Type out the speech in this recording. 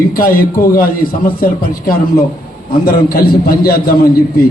ఇంకా ఎక్కువగా ఈ సమస్యల పరిష్కారంలో అందరం కలిసి పనిచేద్దామని చెప్పి.